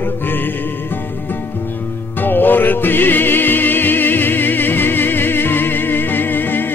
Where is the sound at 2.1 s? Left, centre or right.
Left.